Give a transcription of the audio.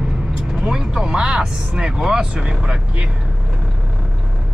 Muito mais negócio vim por aqui.